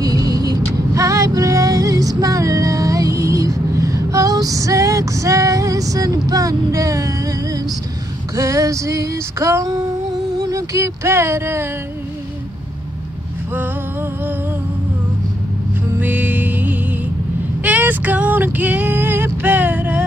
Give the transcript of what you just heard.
I bless my life. Oh, success and abundance, 'cause it's gonna get better for me. It's gonna get better.